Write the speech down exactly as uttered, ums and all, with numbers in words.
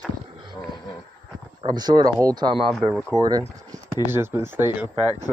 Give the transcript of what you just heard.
Uh-huh. I'm sure the whole time I've been recording, he's just been stating facts.